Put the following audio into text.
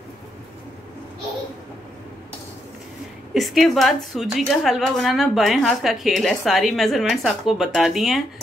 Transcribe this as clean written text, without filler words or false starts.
इसके बाद सूजी का हलवा बनाना बाएं हाथ का खेल है। सारी मेजरमेंट्स आपको बता दी हैं।